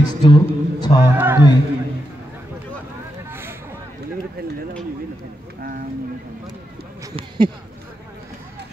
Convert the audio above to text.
6-2, 6-2.